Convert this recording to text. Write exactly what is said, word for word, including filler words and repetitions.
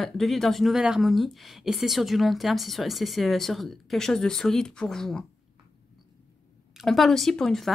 De vivre dans une nouvelle harmonie, et c'est sur du long terme, c'est sur, c'est, c'est sur quelque chose de solide pour vous. Hein. On parle aussi pour une femme.